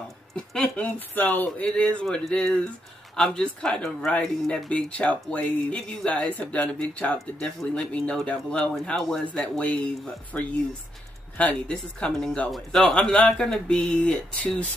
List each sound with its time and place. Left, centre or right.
0.6 s speech: left
12.4 s a man's voice: centre
12.8 s speech: centre